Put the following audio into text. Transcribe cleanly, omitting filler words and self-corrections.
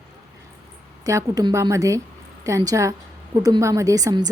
त्या कुटुंबामध्ये, त्यांच्या कुटुंबामध्ये.